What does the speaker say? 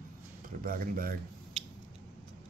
Put it back in the bag.